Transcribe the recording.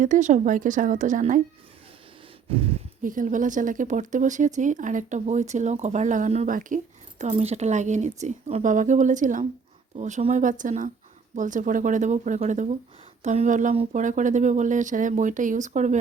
সবাইকে স্বাগত জানাই। বিকেলবেলা ছেলেকে পড়তে বসিয়েছি, আর একটা বই ছিল কভার লাগানোর বাকি, তো আমি সেটা লাগিয়ে নিচ্ছি। ওর বাবাকে বলেছিলাম, তো ও সময় পাচ্ছে না, বলছে পরে করে দেবো, পরে করে দেবো। তো আমি ভাবলাম ও পরে করে দেবে বলে সে বইটা ইউজ করবে।